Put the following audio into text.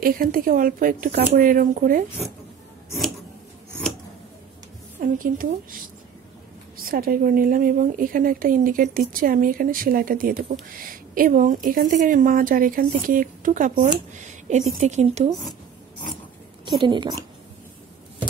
এখান থেকে অল্প একটু কাপড় এরম করে আমি কিন্তু ছাঁটাই করে নিলাম এবং এখানে একটা ইন্ডিকেট দিচ্ছে, আমি এখানে সেলাইটা দিয়ে দেবো। এবং এখান থেকে আমি মাঝ আর এখান থেকে একটু কাপড় এদিক থেকে কিন্তু কেটে নিলাম।